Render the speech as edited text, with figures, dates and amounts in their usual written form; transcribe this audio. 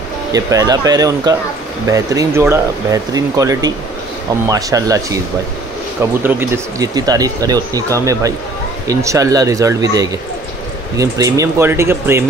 ये पहला पैर है उनका, बेहतरीन जोड़ा, बेहतरीन क्वालिटी और माशाल्लाह चीज़ भाई। कबूतरों की जितनी तारीफ़ करें उतनी कम है भाई, इंशाल्लाह रिज़ल्ट भी देंगे। लेकिन प्रीमियम क्वालिटी के प्रीमियम।